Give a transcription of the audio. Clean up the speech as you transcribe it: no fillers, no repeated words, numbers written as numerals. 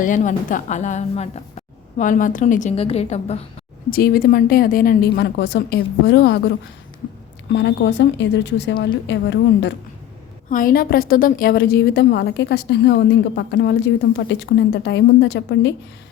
కళ్యాణ్ వనిత అలా అనమాట. వాళ్ళు మాత్రం నిజంగా గ్రేట్ అబ్బా. జీవితం అంటే అదేనండి, మన కోసం ఎవ్వరూ ఆగరు, మన కోసం ఎదురు చూసేవాళ్ళు ఎవరూ ఉండరు. అయినా ప్రస్తుతం ఎవరి జీవితం వాళ్ళకే కష్టంగా ఉంది, ఇంకా పక్కన వాళ్ళ జీవితం పట్టించుకునేంత టైం ఉందా చెప్పండి.